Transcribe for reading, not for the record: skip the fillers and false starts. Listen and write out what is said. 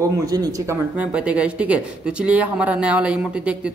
वो मुझे नीचे कमेंट में बताएगा, ठीक है। तो चलिए हमारा नया वाला इमोट देखते।